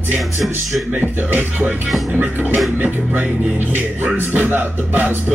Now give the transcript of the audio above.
Down to the strip, make the earthquake, and make it rain in here. Let's pull out the bottles.